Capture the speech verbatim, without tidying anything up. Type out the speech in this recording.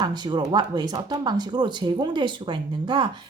방식으로, what ways, 어떤 방식으로 제공될 수가 있는가?